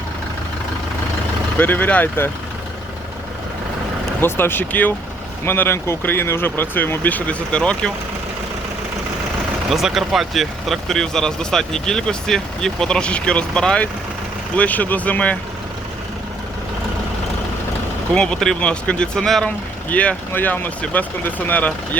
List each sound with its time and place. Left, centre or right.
1.5 s speech: left
4.2 s speech: left
9.6 s speech: centre
18.1 s speech: centre
19.5 s speech: centre